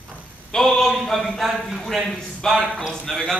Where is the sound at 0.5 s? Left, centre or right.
Centre.